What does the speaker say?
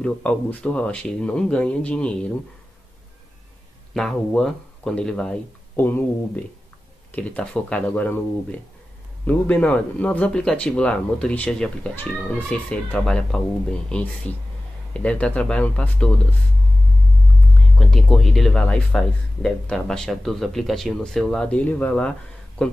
Augusto Rocha. Ele não ganha dinheiro na rua quando ele vai, ou no Uber, que ele tá focado agora no Uber. No Uber não, nos aplicativos lá, motorista de aplicativo. Eu não sei se ele trabalha para Uber em si. Ele deve estar trabalhando para todas. Quando tem corrida ele vai lá e faz. Deve estar baixado todos os aplicativos no celular dele, vai lá. Quando